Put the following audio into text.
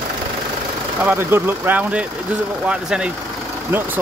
I've had a good look round it. It doesn't look like there's any nuts.